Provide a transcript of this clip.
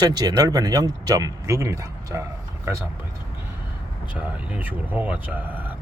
6cm, 넓이는 0.6입니다. 자, 가까이서 한번 보여드릴게요. 자, 이런 식으로 호가 쫙.